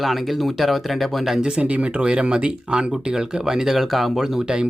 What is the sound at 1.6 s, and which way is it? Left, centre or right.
Speech, right.